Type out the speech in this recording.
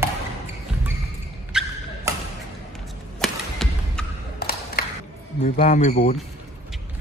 13-14.